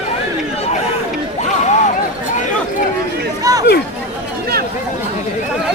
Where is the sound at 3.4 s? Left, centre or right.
Centre.